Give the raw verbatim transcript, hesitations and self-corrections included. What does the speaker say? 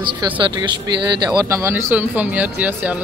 Fürs heutige Spiel. Der Ordner war nicht so informiert, wie das hier alles.